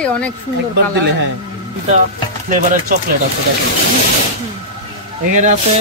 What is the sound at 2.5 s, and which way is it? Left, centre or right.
Speech, right.